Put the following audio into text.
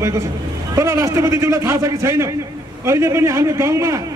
भएको छ। तर राष्ट्रपतिज्यूलाई थाहा छ कि छैन, अहिले पनि हाम्रो गाउँमा।